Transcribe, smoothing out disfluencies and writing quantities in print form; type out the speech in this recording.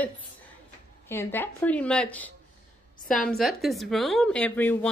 And that pretty much sums up this room, everyone.